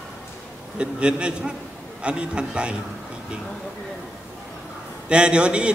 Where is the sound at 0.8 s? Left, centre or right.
Centre.